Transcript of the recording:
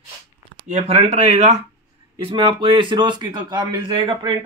ये फ्रंट रहेगा, इसमें आपको ये सिरोस्की का काम मिल जाएगा प्रिंट।